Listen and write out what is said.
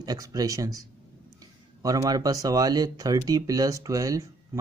Expressions. और हमारे पास सवाल है 30 + 12।